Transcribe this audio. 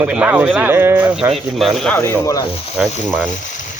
มันก็หมานจังซี่แหละ หากินหมานครับพี่น้อง หากินหมาน